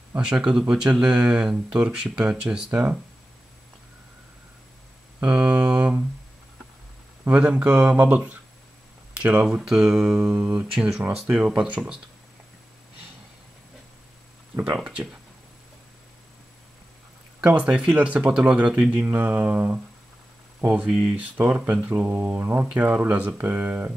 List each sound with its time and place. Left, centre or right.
0.2 s speech: centre
5.2 s speech: centre
7.2 s speech: centre
14.6 s speech: centre
17.6 s speech: centre
19.1 s speech: right
20.6 s speech: centre